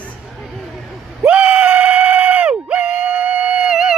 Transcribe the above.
Woo!